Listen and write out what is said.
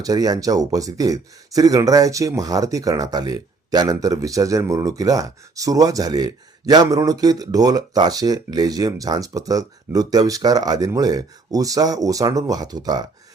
यांच्या उपस्थितीत श्री गणरायाची महाआरती करण्यात आली. त्यानंतर विसर्जन मिरवणुकीला सुरुवात झाली. या मिरवणुकीत ढोल, ताशे, लेझिम, झांज पथक, नृत्याविष्कार आदींमुळे उत्साह ओसांडून वाहत होता.